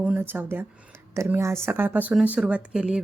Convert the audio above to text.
होऊनच जाऊ द्या. तर मी आज सकाळपासूनच सुरुवात केली आहे.